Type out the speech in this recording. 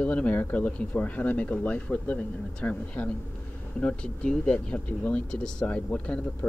In America are looking for, how do I make a life worth living and retirement worth having? In order to do that, you have to be willing to decide what kind of a person.